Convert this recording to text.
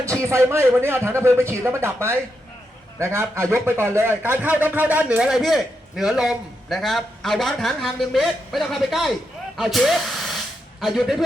ญชีไฟไหม้วันนี้เอาถังดับเพลิงไปฉีดแล้วมันดับไหม นะครับเอายกไปก่อนเลย การเข้าต้องเข้าด้านเหนืออะไรพี่ เหนือลมนะครับเอาวางถังห่าง1 เมตร ไม่ต้องเข้าไปใกล้ เอาเช็ค เอาหยุดให้เพื่อน